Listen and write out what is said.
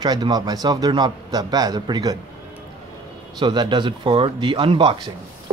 Tried them out myself. They're not that bad. They're pretty good. So that does it for the unboxing.